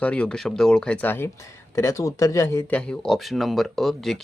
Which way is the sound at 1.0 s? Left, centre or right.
Left.